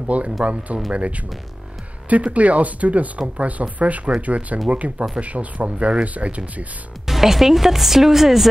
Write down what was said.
Environmental management. Typically, our students comprise of fresh graduates and working professionals from various agencies. I think that Sluse is